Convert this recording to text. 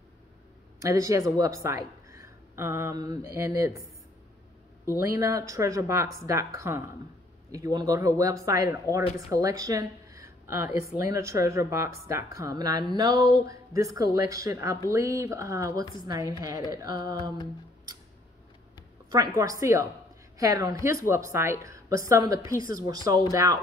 And then she has a website, and it's lenatreasurebox.com. If you want to go to her website and order this collection, it's lenatreasurebox.com. And I know this collection, I believe, what's his name had it? Frank Garcia had it on his website, but some of the pieces were sold out.